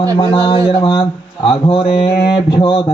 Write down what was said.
మనాయ నమః. అఘోరేభ్యో.